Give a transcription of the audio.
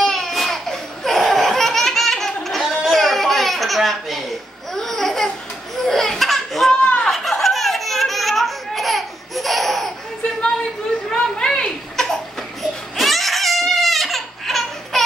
And another point for Grampy. I said, Mommy blew the wrong way.